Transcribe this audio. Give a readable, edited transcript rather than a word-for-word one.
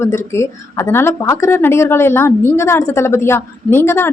வந்திருக்கு. அதனால பாக்குற நடிகர்கள் எல்லாம் நீங்க தான் அடுத்த தளபதியா, நீங்க தான்.